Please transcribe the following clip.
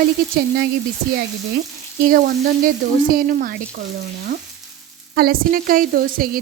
ಅಲ್ಲಿಗೆ ಚೆನ್ನಾಗಿ ಬಿಸಿಯಾಗಿದೆ. ಈಗ ಒಂದೊಂದೇ ದೋಸೆಯನ್ನು ಮಾಡಿಕೊಳ್ಳೋಣ. ಹಲಸಿನಕಾಯಿ ದೋಸೆಗೆ.